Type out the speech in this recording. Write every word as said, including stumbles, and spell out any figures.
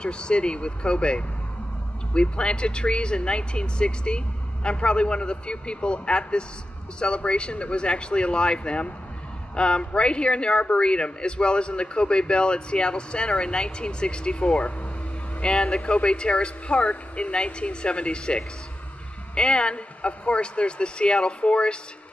City with Kobe. We planted trees in nineteen sixty. I'm probably one of the few people at this celebration that was actually alive then. Um, right here in the Arboretum, as well as in the Kobe Bell at Seattle Center in nineteen sixty-four, and the Kobe Terrace Park in nineteen seventy-six. And, of course, there's the Seattle Forest.